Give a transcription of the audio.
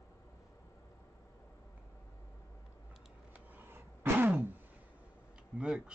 Next.